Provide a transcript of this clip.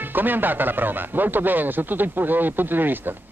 Com'è andata la prova? Molto bene, su tutti i punti di vista.